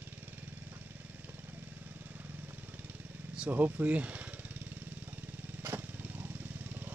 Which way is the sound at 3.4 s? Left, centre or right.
Right.